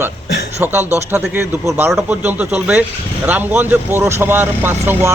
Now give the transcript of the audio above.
সকাল 10টা থেকে দুপুর 12টা পর্যন্ত চলবে। রামগঞ্জ পৌরসভার 5 নং ওয়ার্ড।